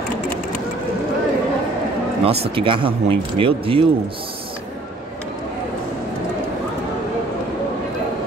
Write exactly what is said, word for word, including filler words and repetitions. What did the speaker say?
Nossa, que garra ruim. Meu Deus.